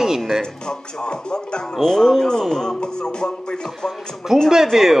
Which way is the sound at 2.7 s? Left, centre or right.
Left.